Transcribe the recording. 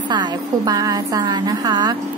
สายครูบาอาจารย์นะคะ